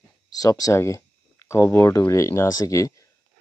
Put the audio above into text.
Sobse age khobor tu hoile ena ase ki.